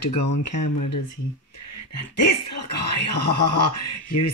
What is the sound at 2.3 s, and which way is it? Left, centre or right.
Speech, left.